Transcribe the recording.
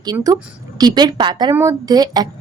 কিন্তু টিপের পাতার মধ্যে।